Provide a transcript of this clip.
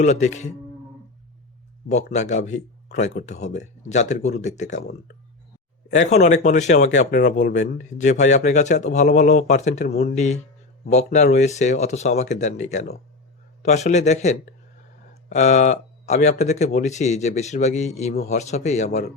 দেখে বকনা গাভী ক্রয় করতে হবে, জাতের গরু দেখতে কেমন। এখন অনেক মানুষই আমাকে আপনারা বলবেন যে ভাই আপনার কাছে এত ভালো ভালো পার্সেন্টের মুন্ডি বকনা রয়েছে, অথচ আমাকে দেননি কেন? তো আসলে দেখেন, আমি আপনাদেরকে বলেছি যে বেশিরভাগই ইমো হোয়াটসঅ্যাপেই আমার।